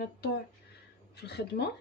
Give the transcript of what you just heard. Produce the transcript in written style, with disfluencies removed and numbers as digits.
الطوع في الخدمة.